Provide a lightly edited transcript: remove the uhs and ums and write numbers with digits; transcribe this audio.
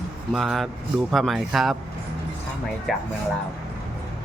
มาดูผ้าไหมครับ ผ้าไหมจากเมืองลาว